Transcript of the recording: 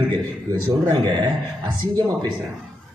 இருக்கு. இவ சொல்றாங்க, அசிங்கமா பேசுறாங்க.